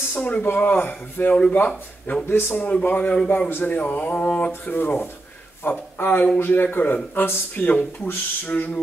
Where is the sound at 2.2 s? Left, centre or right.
Left.